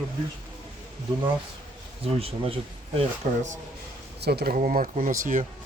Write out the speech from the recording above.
Більш до нас звично. Значить, AirPress. Ця торгова марка у нас є.